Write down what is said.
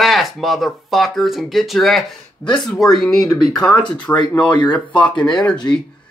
Ass, motherfuckers, and get your ass. This is where you need to be concentrating all your fucking energy.